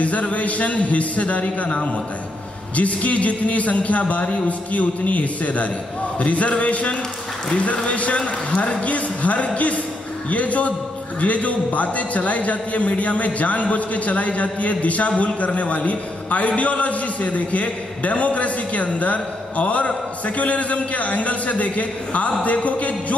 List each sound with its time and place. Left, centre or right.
0.0 s a man's voice: left